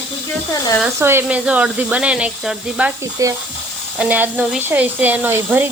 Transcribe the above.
થઈ ગયો છે ને રસોઈ મેં જો અડધી બનાવી નાખી છે, અડધી બાકી છે. અને આજનો વિષય છે એનો એ ભરી.